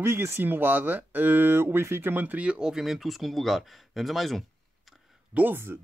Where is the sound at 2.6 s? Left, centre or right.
Centre.